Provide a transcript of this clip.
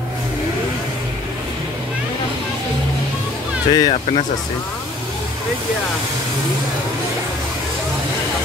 Sí, apenas así.